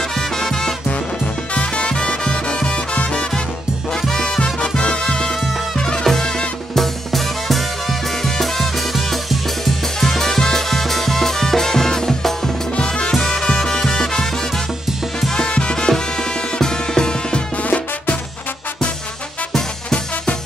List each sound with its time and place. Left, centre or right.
0.2 s music: centre
0.8 s music: left
6.8 s music: centre
17.6 s music: left
19.5 s music: centre